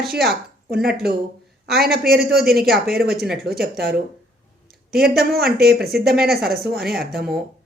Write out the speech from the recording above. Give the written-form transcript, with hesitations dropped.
మహర్షి ఉన్నట్లు ఆయన పేరుతో దీనికి ఆ పేరు వచ్చినట్లు చెప్తారు. తీర్థము అంటే ప్రసిద్ధమైన సరస్సు అని అర్థము.